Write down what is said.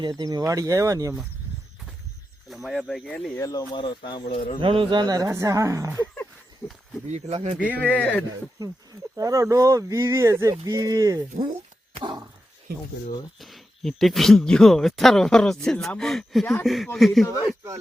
તમે વાડી આવ્યા ને એમાં. એટલે માયાભાઈ કે એલી હેલો મારો સાંભળો. રણુજાના રાજા. બીક લાગે. બીવે. તારો ડો બીવે છે, બીવે. શું કર્યું હવે? એ ટિફિન ગયો, હવે તારો વારો છે. લાંબો ક્યાં પગ ઈ તો.